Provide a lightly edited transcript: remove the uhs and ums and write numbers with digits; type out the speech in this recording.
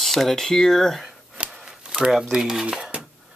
Set it here, grab the